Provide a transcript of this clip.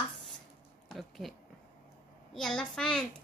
Okay. Elephant.